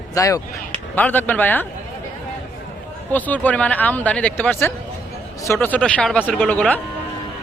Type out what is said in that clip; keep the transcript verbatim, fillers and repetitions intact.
যাই হোক, ভালো থাকবেন ভাই। হ্যাঁ, প্রচুর পরিমাণে আমদানি দেখতে পাচ্ছেন, ছোট ছোট ষাড় বাছুরগুলো গুলো।